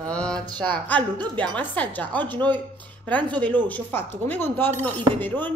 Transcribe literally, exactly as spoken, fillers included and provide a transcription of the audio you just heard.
Ah, ciao. Allora, dobbiamo assaggiare. Oggi noi pranzo veloce, ho fatto come contorno i peperoni.